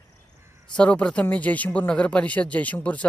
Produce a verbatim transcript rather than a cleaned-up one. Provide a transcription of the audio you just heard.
सर्वप्रथम मी जयसिंगपूर नगर परिषद जयसिंगपूरचा.